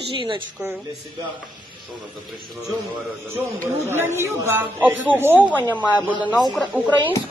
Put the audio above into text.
Жіночкою. Для себя. Что у нас запрещено разговаривать? Ну, для нее да. Обслуговування має бути на українською.